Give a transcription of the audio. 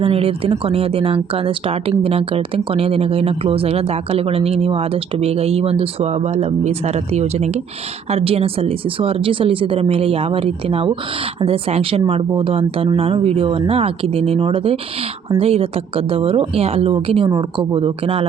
ನಾನು ಹೇಳಿರ್ತೀನಿ ಕೊನೆಯ ದಿನಾಂಕ, ಅಂದರೆ ಸ್ಟಾರ್ಟಿಂಗ್ ದಿನಾಂಕ ಹೇಳ್ತೀನಿ, ಕೊನೆಯ ದಿನಾಂಕ ಇನ್ನೂ ಕ್ಲೋಸ್ ಆಗಿಲ್ಲ. ದಾಖಲೆಗಳೊಂದಿಗೆ ನೀವು ಆದಷ್ಟು ಬೇಗ ಈ ಒಂದು ಸ್ವಾವಲಂಬಿ ಸಾರಥಿ ಯೋಜನೆಗೆ ಅರ್ಜಿಯನ್ನು ಸಲ್ಲಿಸಿ. ಸೊ ಅರ್ಜಿ ಸಲ್ಲಿಸಿದರ ಮೇಲೆ ಯಾವ ರೀತಿ ನಾವು ಅಂದರೆ ಸ್ಯಾಂಕ್ಷನ್ ಮಾಡ್ಬೋದು ಅಂತಲೂ ನಾನು ವೀಡಿಯೋವನ್ನು ಹಾಕಿದ್ದೀನಿ. ನೋಡದೆ ಅಂದರೆ ಇರತಕ್ಕದ್ದವರು ಅಲ್ಲಿ ಹೋಗಿ ನೀವು ನೋಡ್ಕೋಬೋದು, ಓಕೆನಾ.